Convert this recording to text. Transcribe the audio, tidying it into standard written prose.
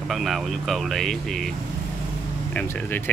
Các bác nào có nhu cầu lấy thì em sẽ giới thiệu.